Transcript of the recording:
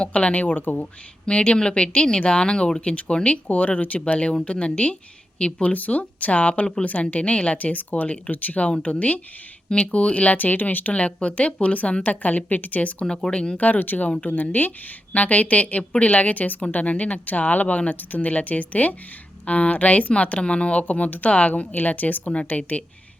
ముక్కలు అనేవి ఉడకవు. మీడియంలో పెట్టి నిదానంగా ఉడికించుకోండి. కూర రుచి భలే ఉంటుందండి. ఈ పులుసు చేపల పులుసు అంటేనే ఇలా చేసుకోవాలి, రుచిగా ఉంటుంది. మీకు ఇలా చేయటం ఇష్టం లేకపోతే పులుసు అంతా కలిపెట్టి చేసుకున్నా కూడా ఇంకా రుచిగా ఉంటుందండి. నాకైతే ఎప్పుడు ఇలాగే చేసుకుంటానండి, నాకు చాలా బాగా నచ్చుతుంది ఇలా చేస్తే. రైస్ మాత్రం మనం ఒక ముద్దతో ఆగం ఇలా చేసుకున్నట్టయితే.